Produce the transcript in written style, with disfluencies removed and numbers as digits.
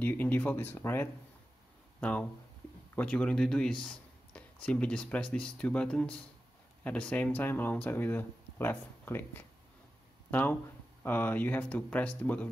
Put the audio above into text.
In default is red. Now what you're going to do is simply just press these two buttons at the same time alongside with the left click. Now you have to press both of